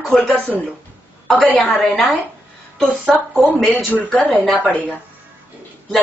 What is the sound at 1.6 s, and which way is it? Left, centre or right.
Speech, centre.